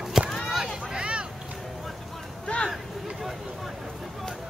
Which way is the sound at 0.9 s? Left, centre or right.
Right.